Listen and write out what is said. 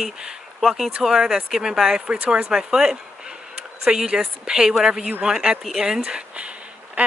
Walking tour that's given by Free Tours by Foot. So you just pay whatever you want at the end.